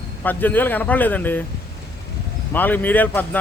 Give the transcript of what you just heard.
18,000 కనపడలేదండి. మామూలుగా మీడియాలు 14.